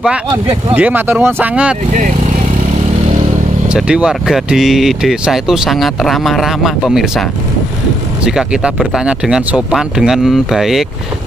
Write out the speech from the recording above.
Pak. Nggih, matur nuwun sanget. Jadi warga di desa itu sangat ramah-ramah, pemirsa. Jika kita bertanya dengan sopan, dengan baik,